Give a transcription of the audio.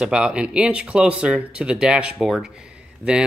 About an inch closer to the dashboard than